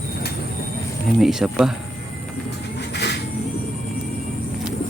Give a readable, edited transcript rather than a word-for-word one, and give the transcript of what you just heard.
Ay, may isa pa.